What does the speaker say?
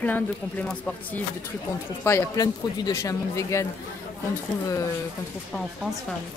Plein de compléments sportifs, de trucs qu'on ne trouve pas. Il y a plein de produits de chez Un Monde Vegan qu'on ne trouve pas en France. Enfin,